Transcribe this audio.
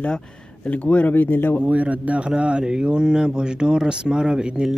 الله، القويرة بإذن الله، وقويرة الداخلة، العيون، بوجدور، السمارة بإذن الله.